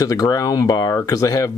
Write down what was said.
To the ground bar, because they have